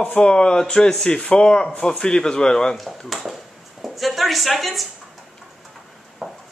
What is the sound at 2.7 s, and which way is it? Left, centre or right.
Speech, centre.